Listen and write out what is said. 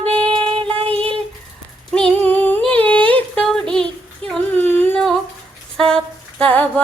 വേളയിൽ നിന്നിൽ തുടിക്കുന്നു സപ്തവ.